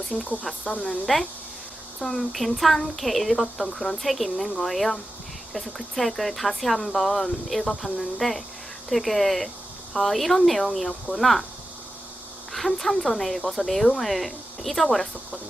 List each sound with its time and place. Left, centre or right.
0.0 s speech: centre
12.5 s speech: centre